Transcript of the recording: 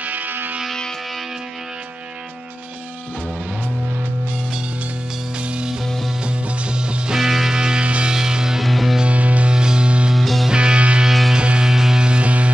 (no speech)